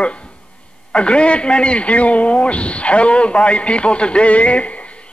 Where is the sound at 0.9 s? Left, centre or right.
Left.